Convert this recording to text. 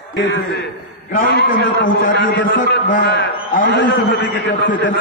Ground के अंदर पहुंचा दिए दर्शक। मैं आयोजन समिति की तरफ से।